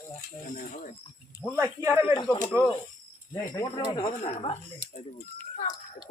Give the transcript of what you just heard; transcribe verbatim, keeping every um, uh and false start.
বললা কি হারে মেরে দিল ফটো। হবে না।